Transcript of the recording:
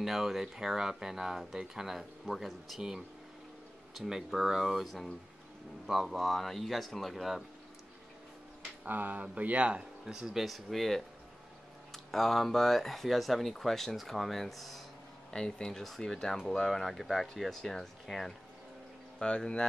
Know they pair up and they kind of work as a team to make burrows and blah, blah, blah. You guys can look it up. But yeah, this is basically it. But if you guys have any questions, comments, anything, just leave it down below and I'll get back to you as soon as I can. But other than that,